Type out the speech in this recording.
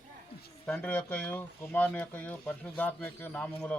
తండ్రి యొక్కయు కుమారుని యొక్కయు పరిశుద్ధాత్మ యొక్క నామములో.